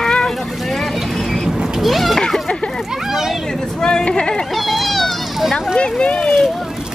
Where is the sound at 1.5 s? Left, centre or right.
Centre.